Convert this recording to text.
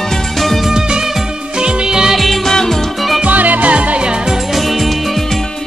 Simi yari mamu, Kabore daga yaro yayi.